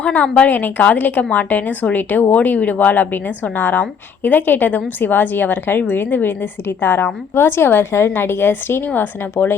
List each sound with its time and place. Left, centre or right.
0.0 s a woman's voice: left